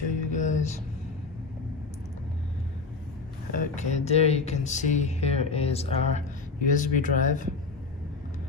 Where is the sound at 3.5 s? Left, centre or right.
Left.